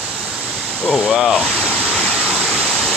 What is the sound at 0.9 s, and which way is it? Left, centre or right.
Speech, centre.